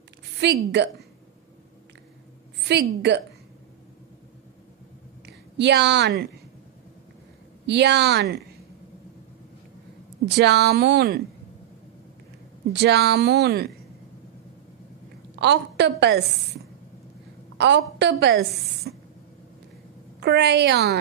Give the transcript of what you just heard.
Fig, fig. Yarn, yarn. Jamun, jamun. Octopus, octopus. Crayon.